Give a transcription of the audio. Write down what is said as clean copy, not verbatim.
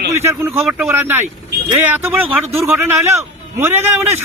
পুলিশের কোনো খবর টবর আর নাই। এই এত বড় দুর্ঘটনা হলেও মরে গেলে মানে।